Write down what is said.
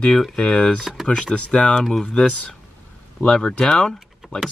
Do is push this down, move this lever down, like